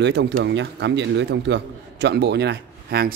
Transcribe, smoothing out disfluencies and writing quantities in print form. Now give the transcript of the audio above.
Lưới thông thường nhá, cắm điện lưới thông thường, chọn bộ như này, hàng.